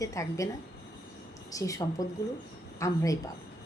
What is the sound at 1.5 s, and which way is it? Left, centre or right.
A woman's voice, centre.